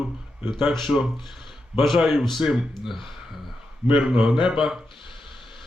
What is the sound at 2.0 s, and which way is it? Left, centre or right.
Speech, centre.